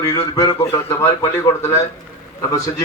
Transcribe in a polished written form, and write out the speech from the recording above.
20 பேரை கூப்பிட்டு அந்த மாதிரி பள்ளிக்கூடத்துல நம்ம செஞ்சு.